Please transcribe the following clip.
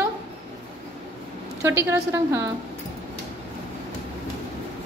छोटी करो सुरंग। हाँ।